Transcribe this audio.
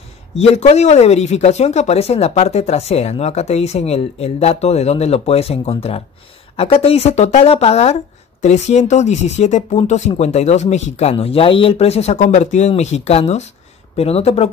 Y el código de verificación que aparece en la parte trasera, ¿no? Acá te dicen el dato de dónde lo puedes encontrar. Acá te dice total a pagar 317.52 mexicanos. Ya ahí el precio se ha convertido en mexicanos, pero no te preocupes.